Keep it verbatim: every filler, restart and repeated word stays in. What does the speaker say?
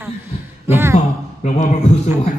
หลวงพ่อหลวงพ่อพระครูสุวรรณ